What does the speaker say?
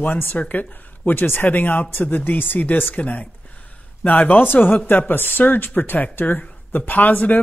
One circuit, which is heading out to the DC disconnect. Now I've also hooked up a surge protector, the positive.